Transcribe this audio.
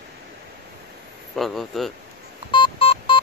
Follow the.